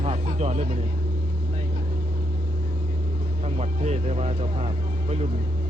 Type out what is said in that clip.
ภาพสุดยอดเลยมื้อนี้ ทั้งวัดเทแต่ว่าเจ้าภาพวัยรุ่น